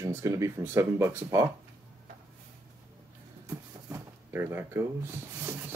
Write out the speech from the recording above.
It's going to be from $7 a pop. There that goes.